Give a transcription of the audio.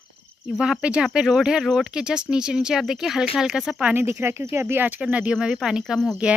वहाँ पे जहाँ पे रोड है, रोड के जस्ट नीचे नीचे आप देखिए हल्का हल्का सा पानी दिख रहा है, क्योंकि अभी आजकल नदियों में भी पानी कम हो गया है।